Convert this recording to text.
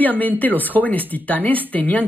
Obviamente los jóvenes titanes tenían